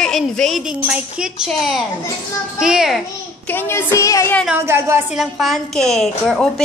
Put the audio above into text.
Invading my kitchen. Here. Can you see? Ayan, oh, gagawa silang pancake. We're open.